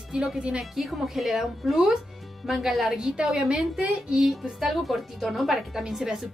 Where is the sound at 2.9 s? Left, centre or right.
Centre.